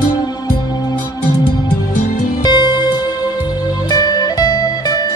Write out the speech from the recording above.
(no speech)